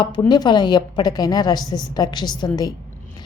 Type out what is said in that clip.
పుణ్యఫలం ఎప్పటికైనా రక్షిస్తుంది.